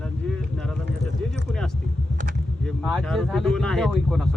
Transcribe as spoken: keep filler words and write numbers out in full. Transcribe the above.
जे नराधम याच्यात जे जे कोणी असतील, जे मुख्य आरोपी आज जे झालं ते उद्या दोन आहेत. होईल कोणासोबत.